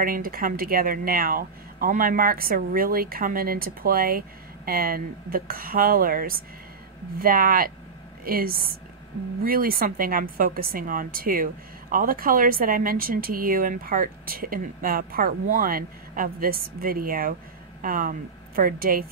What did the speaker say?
Starting to come together now. All my marks are really coming into play, and the colors, that is really something I'm focusing on too. All the colors that I mentioned to you in part one of this video for day